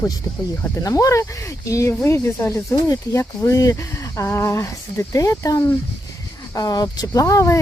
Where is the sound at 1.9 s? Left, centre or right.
Left.